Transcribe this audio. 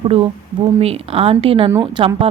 ఇప్పుడు భూమి, ఆంటీ నన్ను చంపాలి.